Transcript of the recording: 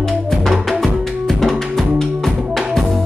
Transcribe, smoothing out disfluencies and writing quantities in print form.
(no speech)